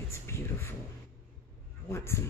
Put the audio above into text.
It's beautiful. I want some.